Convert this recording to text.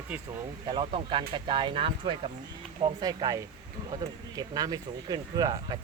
ที่สูง แต่เราต้องการกระจายน้ำช่วยกับคลองไส้ไก่เราต้องเก็บน้ำให้สูงขึ้นเพื่อกระ